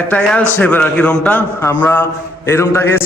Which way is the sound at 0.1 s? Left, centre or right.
Centre.